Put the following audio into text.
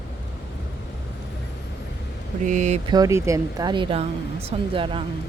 우리 별이 된 딸이랑 손자랑.